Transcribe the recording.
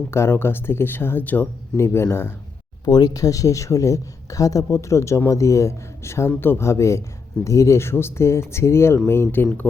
কারো কাছ থেকে সাহায্য নেবে না। পরীক্ষা শেষ হলে খাতাপত্র জমা দিয়ে শান্তভাবে ধীরে সুস্থে সিরিয়াল মেনটেন।